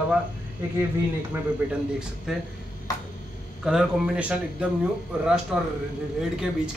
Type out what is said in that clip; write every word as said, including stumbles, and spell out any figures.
अलावा एक ये वी नेक में भी पैटर्न देख सकते हैं। कलर कॉम्बिनेशन एकदम न्यू, रस्ट और रेड के बीच।